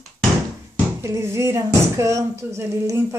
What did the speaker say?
Ele vira nos cantos, ele limpa.